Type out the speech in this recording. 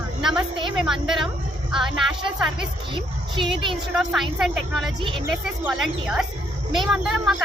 నమస్తే, మేమందరం National Service Scheme, Sreenidhi Institute of Science and Technology NSS volunteers. మేమందరం మా